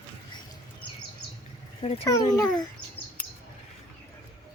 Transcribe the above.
ఇక్కడ చూడండి.